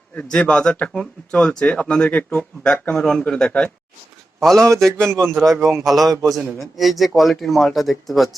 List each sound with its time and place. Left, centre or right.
0.2 s speech: centre